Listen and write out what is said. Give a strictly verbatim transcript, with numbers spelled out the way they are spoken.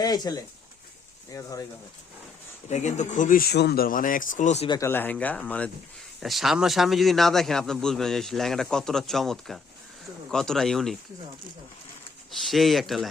এই ছেলে, এটা ধরো এইভাবে। এটা কিন্তু খুবই সুন্দর, মানে এক্সক্লুসিভ একটা লেহেঙ্গা। মানে সামনাসামনি যদি না দেখেন আপনি বুঝবেন যে লেহেঙ্গাটা কতটা চমৎকার, কতটা ইউনিক, সেই একটা লেহেঙ্গা।